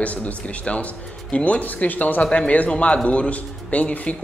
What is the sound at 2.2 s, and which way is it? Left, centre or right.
Speech, left.